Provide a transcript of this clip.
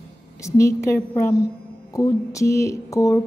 Sneaker from Kuji Corp.